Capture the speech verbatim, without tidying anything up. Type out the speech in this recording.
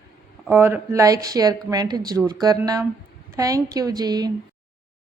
اور like, share, comment ضرور کرنا۔ Thank you G.